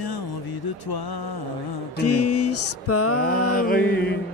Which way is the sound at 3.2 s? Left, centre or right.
Left.